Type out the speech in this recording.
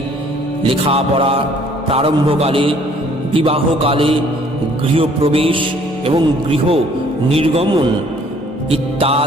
লেখাপড়া প্রারম্ভকালে, বিবাহকালে, গৃহপ্রবেশ এবং গৃহ নির্গমন ইত্যাদি।